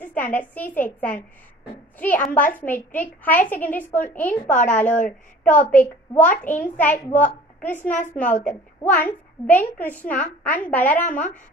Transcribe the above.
Standard C section, Sri Ambal's Matric Higher Secondary School in Padalur. Topic: What's inside Krishna's mouth? Once, when Krishna and Balarama